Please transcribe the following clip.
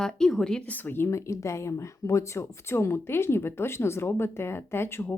І горіти своїми ідеями. Бо в цьому тижні ви точно зробите те, чого